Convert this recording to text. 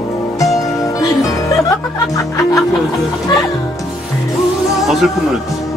더 슬픈 노래.